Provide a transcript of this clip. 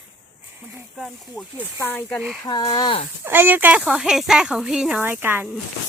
มาดูการขัวเขียดทรายกันค่ะ มาดูการขอเหตุไส้ของพี่น้อยกัน